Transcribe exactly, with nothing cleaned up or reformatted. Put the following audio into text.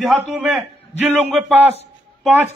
देहातों में जिन लोगों के पास पांच।